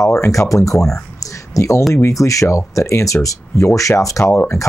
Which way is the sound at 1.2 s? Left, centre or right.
Left.